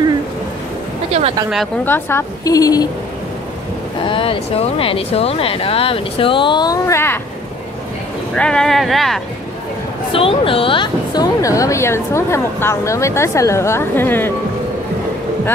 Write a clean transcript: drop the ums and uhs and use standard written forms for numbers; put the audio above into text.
Nói chung là tầng nào cũng có shop. Đi xuống nè, đi xuống nè, đó, mình đi xuống ra. Ra ra ra ra. Xuống nữa, xuống nữa, bây giờ mình xuống thêm một tầng nữa mới tới xe lửa.